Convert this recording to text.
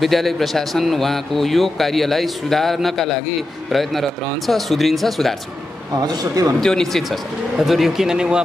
विद्यालय प्रशासन उहाँको यो कार्यलाई सुधार्नका लागि प्रयत्नरत रहन्छ, सुध्रिन्छ, सुधार्छ। हजुर सर, के भन्नु? त्यो निश्चित छ सर। हजुर, यो किनभने उहाँ।